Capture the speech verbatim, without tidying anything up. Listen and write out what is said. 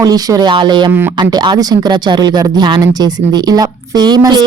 చంద్రమౌళీశ్వరి ఆలయం అంటే ఆదిశంకరాచార్యులు గారు ధ్యానం చేసింది. ఇలా ఫేమస్.